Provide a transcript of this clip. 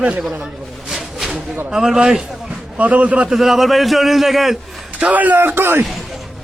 আমার ভাই কথা বলতে পারতেছে না। আমার ভাই শরীর দেখেন, সবাই লোক কই।